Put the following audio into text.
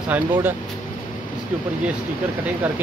Sign board है, इसके ऊपर ये स्टिकर कटिंग करके।